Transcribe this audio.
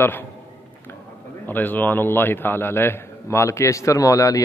رضوان اللہ تعالی علیہ، مالک اشتر مولا علی۔